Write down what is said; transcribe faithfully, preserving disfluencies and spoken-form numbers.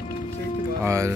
और।